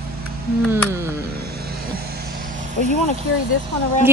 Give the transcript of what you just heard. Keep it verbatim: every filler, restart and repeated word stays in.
Hmm. Well, you want to carry this one around?